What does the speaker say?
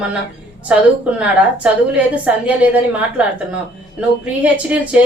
చదువుకున్నాడా? చదువు లేదు, సంధ్య లేదని మాట్లాడుతున్నావు. నువ్వు PhD.